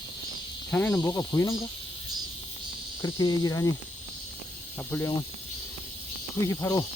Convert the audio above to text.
자네는 뭐가 보이는가? 그렇게 얘기를 하니 나폴레옹은 그것이 바로